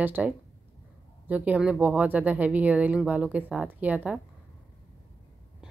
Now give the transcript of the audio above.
Style, जो कि हमने बहुत ज़्यादा heavy hair oiling बालों के साथ किया था।